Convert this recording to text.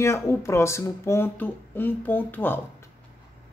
O próximo ponto, um ponto alto.